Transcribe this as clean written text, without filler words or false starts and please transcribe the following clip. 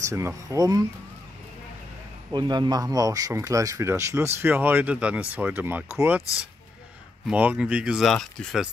Bisschen noch rum. Und dann machen wir auch schon gleich wieder Schluss für heute. Dann ist heute mal kurz. Morgen, wie gesagt, die Fest.